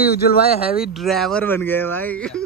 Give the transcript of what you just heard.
उज्जवल भाई heavy driver बन गए भाई।